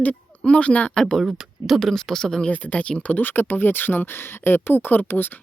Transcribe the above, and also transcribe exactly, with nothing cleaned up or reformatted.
Można albo lub dobrym sposobem jest dać im poduszkę powietrzną, półkorpus.